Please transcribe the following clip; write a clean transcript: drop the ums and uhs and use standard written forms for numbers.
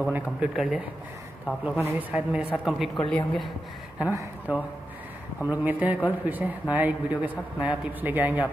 लोगों ने कंप्लीट कर लिया, तो आप लोगों ने भी शायद मेरे साथ कंप्लीट कर लिए होंगे, है ना। तो हम लोग मिलते हैं कल फिर से नया एक वीडियो के साथ, नया टिप्स लेके आएंगे आप।